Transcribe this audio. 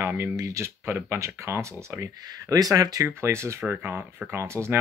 I mean, you just put a bunch of consoles. I mean, at least I have two places for consoles now.